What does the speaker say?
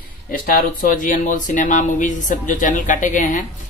Star Utsav, Zee Anmol, cinema, movies, सब जो channel काटे गए हैं।